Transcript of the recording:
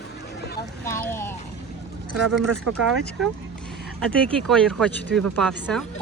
Робимо розпаковочку. А ти який колір хочеш, щоб тобі попався?